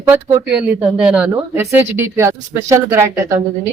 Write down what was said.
20 ಕೋಟಿಯಲ್ಲಿ ತಂದೆ ನಾನು. SHDP ಅದು ಸ್ಪೆಷಲ್ ಗ್ರಾಂಟ್ ತಂದಿದ್ದೀನಿ.